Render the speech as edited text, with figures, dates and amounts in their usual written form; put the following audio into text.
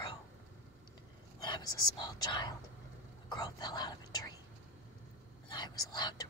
When I was a small child, a crow fell out of a tree, and I was allowed to.